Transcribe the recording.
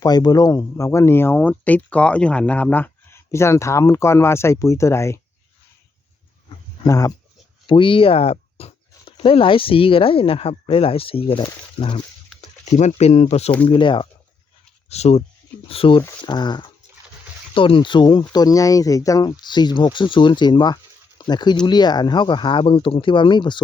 ปล่อยบ่ลง มันก็เหนียวติดเกาะอยู่หั่นนะครับนะ เพราะฉะนั้นถามมันก่อนว่าใส่ปุ๋ยตัวใดนะครับ ปุ๋ยหลายๆ สีก็ได้นะครับ หลายๆ สีก็ได้นะครับ ที่มันเป็นผสมอยู่แล้ว สูตรต้นสูง ต้นใหญ่สิจั่ง 4600 สิเห็นบ่ นั่นคือยูเรีย อันเฮาก็หาเบิ่งตรงที่ว่ามีผสม